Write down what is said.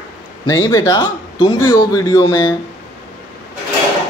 नहीं बेटा, तुम भी हो वीडियो में।